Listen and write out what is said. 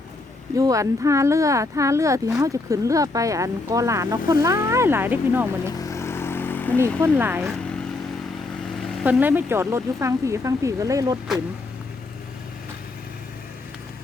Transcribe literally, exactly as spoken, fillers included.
อยู่อันท่าเรือท่าเรือที่เขาจะขึ้นเรือไปอันกอหลานเนาะคนหลายหลายได้อพี่น้องมื้อนี้ มื้อนี้คนหลาย เพิ่นเลยไม่จอดรถอยู่ฟังผีฟังผีก็เลยรถเต็ม